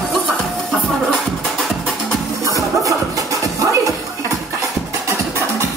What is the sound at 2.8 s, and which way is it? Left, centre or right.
Music, right.